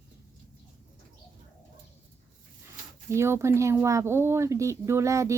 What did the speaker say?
โยเพิ่นแฮงว่าโอ้ยดีดูแลดี